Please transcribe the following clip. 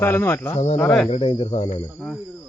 മാറ്റടാ. ഭയങ്കര ഡേഞ്ചർ സാധനമാണ്.